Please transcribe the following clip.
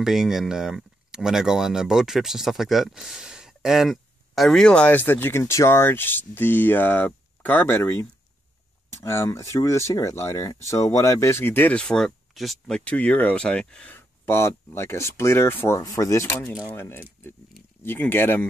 And when I go on boat trips and stuff like that. And I realized that you can charge the car battery through the cigarette lighter. So what I basically did is for just like €2, I bought like a splitter for this one, you know, and you can get them.